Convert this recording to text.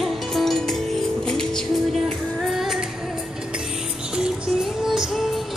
दिल छू रहा है, खींचे मुझे।